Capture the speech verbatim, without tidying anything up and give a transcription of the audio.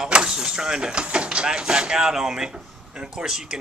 My horse is trying to back back out on me, and of course you can.